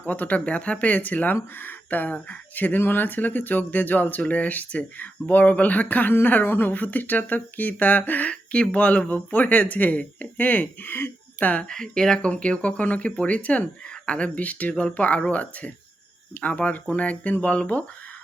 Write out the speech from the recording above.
কতটা ব্যথা পেয়েছিলাম, তা সেদিন মনে হচ্ছিল কি চোখ দিয়ে জল চলে এসছে। বড়বেলার কান্নার অনুভূতিটা তো কি তা কি বলবো, পড়েছে। হ্যাঁ, তা এরকম কেউ কখনো কি পড়েছেন? আরও বৃষ্টির গল্প আরও আছে, আবার কোনো একদিন বলবো।